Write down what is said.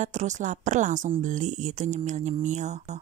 Terus lapar langsung beli gitu, nyemil-nyemil.